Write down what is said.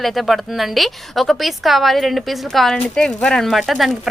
అయితే పడుతుందండి. ఒక పీస్ కావాలి, రెండు పీసులు కావాలంటే ఇవ్వరనమాట. దానికి.